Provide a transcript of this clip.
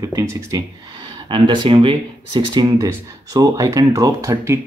15, 16, and the same way 16 this. So I can drop 30.